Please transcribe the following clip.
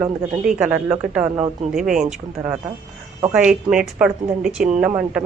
ఉంది కదండి, ఈ కలర్లోకి టర్న్ అవుతుంది వేయించుకున్న తర్వాత. ఒక 8 మినిట్స్ పడుతుందండి చిన్న మంట.